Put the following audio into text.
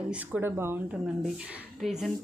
Price కూడా బాగుంటుందండి. Reason.